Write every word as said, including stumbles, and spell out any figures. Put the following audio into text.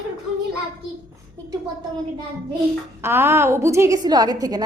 ঘুমিয়ে লাভ কি, একটু পর তো আমাকে ডাকবে। আ ও বুঝেই গেছিল আগে থেকে না।